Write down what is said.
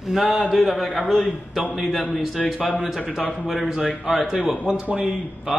Nah, dude, I'm like, I really don't need that many steaks. 5 minutes after talking to whatever, he's like, all right, tell you what, 125.